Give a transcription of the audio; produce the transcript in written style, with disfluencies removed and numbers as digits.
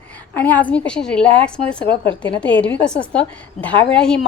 आणि आज मी कशी रिलॅक्समध्ये सगळं करते ना, ते एरवी कसं असतं, 10 वेळा ही.